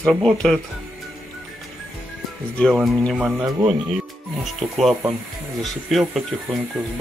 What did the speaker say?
Работает. Сделаем минимальный огонь и, ну что, клапан зашипел потихоньку.